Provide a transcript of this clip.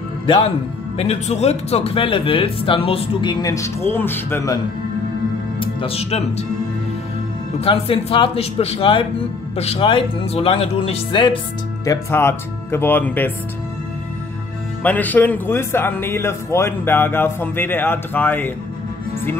Dann, wenn du zurück zur Quelle willst, dann musst du gegen den Strom schwimmen. Das stimmt. Du kannst den Pfad nicht beschreiten, solange du nicht selbst der Pfad geworden bist. Meine schönen Grüße an Nele Freudenberger vom WDR 3. Sie